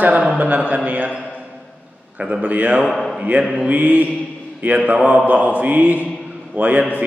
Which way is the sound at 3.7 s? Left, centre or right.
Right.